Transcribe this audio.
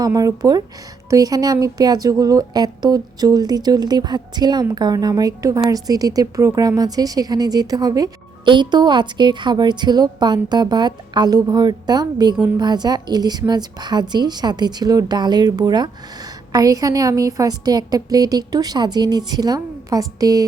আমার উপর। তো এখানে আমি পেঁয়াজগুলো এত জলদি জলদি ভাজছিলাম, কারণ আমার একটু ভার্সিটিতে প্রোগ্রাম আছে, সেখানে যেতে হবে। এই তো আজকের খাবার ছিল পান্তা ভাত, আলু ভর্তা, বেগুন ভাজা, ইলিশ মাছ ভাজি, সাথে ছিল ডালের বড়া। আর এখানে আমি ফার্স্টে একটা প্লেট একটু সাজিয়ে নিচ্ছিলাম। ফার্স্টে।